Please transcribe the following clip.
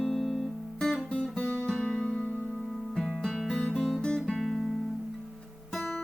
(no speech)